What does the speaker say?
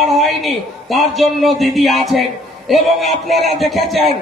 হয়নি, তার জন্য দিদি আছেন। এবং আপনারা দেখেছেন।